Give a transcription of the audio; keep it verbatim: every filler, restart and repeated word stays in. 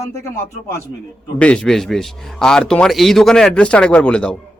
থেকে মাত্র পাঁচ মিনিট। বেশ বেশ বেশ। আর তোমার এই দোকানের অ্যাড্রেসটা আরেকবার বলে দাও।